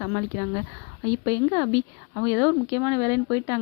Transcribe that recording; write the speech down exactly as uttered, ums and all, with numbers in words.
சமாளிக்கிறாங்க. இப்போ எங்கே அபி? அவங்க ஏதோ ஒரு முக்கியமான வேலைன்னு போயிட்டாங்க.